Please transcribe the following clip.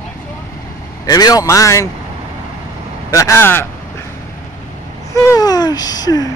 If you don't mind. Oh, shit.